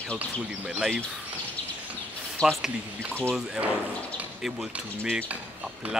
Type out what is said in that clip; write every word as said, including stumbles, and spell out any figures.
Helpful in my life. Firstly, because I was able to make a plan.